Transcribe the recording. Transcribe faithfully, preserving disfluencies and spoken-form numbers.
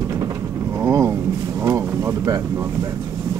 Oh, oh, not bad, not bad.